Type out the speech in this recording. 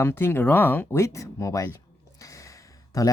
Something wrong with mobile. তাহলে।